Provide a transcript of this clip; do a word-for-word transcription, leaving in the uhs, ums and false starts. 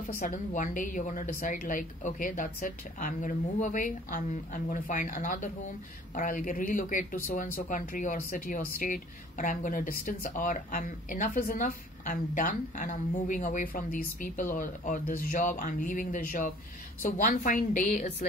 Of a sudden, one day you're gonna decide like, okay, that's it, I'm gonna move away, I'm, I'm gonna find another home, or I'll get relocate to so-and-so country or city or state, or I'm gonna distance, or I'm enough is enough, I'm done, and I'm moving away from these people or, or this job, I'm leaving this job. So one fine day, it's like